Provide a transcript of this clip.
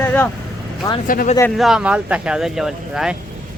જો માણસોને બધાને જો આમ હાલતા છે, આ.